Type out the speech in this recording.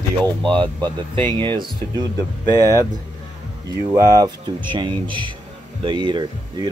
The old mud, but the thing is, to do the bed, you have to change the heater. You